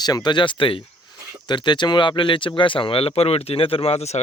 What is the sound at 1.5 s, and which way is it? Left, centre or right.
Speech, left.